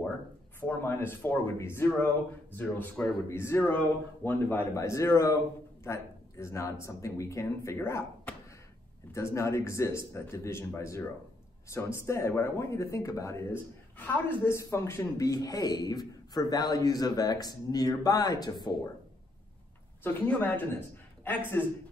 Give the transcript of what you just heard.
4 minus 4 would be 0, 0 squared would be 0, 1 divided by 0. That is not something we can figure out. It does not exist, that division by 0. So instead, what I want you to think about is, how does this function behave for values of x nearby to 4? So can you imagine this? X is